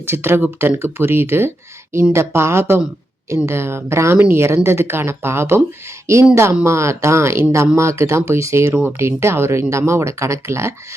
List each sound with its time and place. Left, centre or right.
0.0 s speech: right